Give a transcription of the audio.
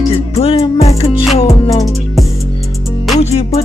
Just putting my control on me. Uzi put.